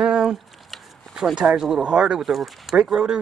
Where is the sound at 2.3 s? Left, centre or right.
Centre.